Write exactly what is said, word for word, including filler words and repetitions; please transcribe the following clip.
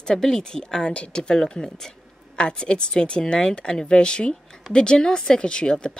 Stability and Development. At its twenty-ninth anniversary, the General Secretary of the